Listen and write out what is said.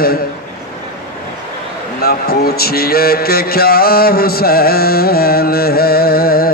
न पूछिए कि क्या हुसैन है।